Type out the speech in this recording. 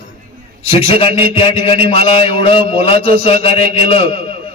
शिक्षकांनी त्या ठिकाणी मला एवढं मोलाचं सहकार्य केलं.